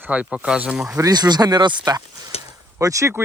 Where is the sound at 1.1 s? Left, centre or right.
Right.